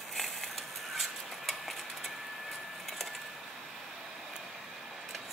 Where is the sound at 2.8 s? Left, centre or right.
Centre.